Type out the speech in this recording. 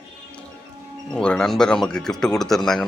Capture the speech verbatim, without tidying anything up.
ஒரு நண்பர் நமக்கு கிஃப்ட் கொடுத்துருந்தாங்க.